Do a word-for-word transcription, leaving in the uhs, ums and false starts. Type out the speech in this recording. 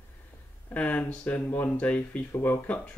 And some modern day FIFA World Cup.